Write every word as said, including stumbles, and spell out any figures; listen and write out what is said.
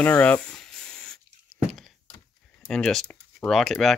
Her up and just rock it back.